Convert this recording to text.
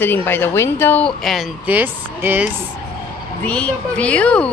Sitting by the window, and this is the view.